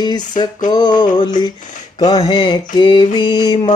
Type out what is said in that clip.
ખિસકોલી કહે કેવી.